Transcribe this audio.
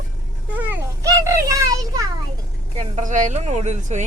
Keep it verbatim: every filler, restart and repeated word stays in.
Kinder జాయ్లు కావాలి. Kinder జాయ్లు, noodles.